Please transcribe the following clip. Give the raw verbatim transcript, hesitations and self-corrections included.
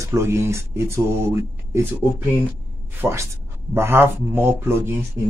Plugins, it will it will open fast, but have more plugins in.